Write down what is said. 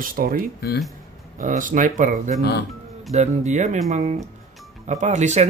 Story, sniper dan dia memang apa lisensi.